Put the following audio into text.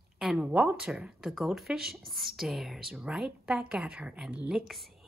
And Walter, the goldfish, stares right back at her and licks